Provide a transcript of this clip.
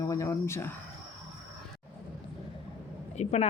கொஞ்சம் ஒரு நிமிஷம். இப்போ நான்.